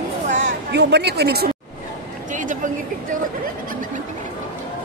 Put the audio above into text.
Yung ba ni ko inig Sige, pang picture.